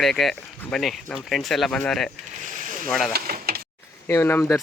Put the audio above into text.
ಹೊಡೆಯೋಕ್ಕೆ. ಬನ್ನಿ, ನಮ್ಮ ಫ್ರೆಂಡ್ಸ್ ಎಲ್ಲ ಬಂದವ್ರೆ, ನೋಡೋದ. ನೀವು ನಮ್ಮ.